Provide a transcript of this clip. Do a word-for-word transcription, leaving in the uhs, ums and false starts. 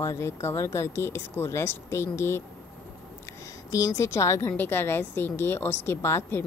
और कवर करके इसको रेस्ट देंगे, तीन से चार घंटे का रेस्ट देंगे और उसके बाद फिर।